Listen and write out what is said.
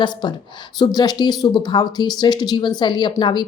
પર શુભ દ્રષ્ટિ, શુભ ભાવથી શ્રેષ્ઠ જીવનશૈલી અપનાવી.